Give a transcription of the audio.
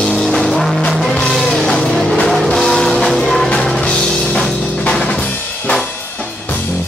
(no speech)